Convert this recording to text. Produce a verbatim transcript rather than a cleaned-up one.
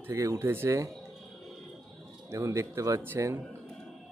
থেকে উঠেছে, দেখুন দেখতে পাচ্ছেন।